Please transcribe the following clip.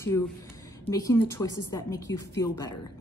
To making the choices that make you feel better.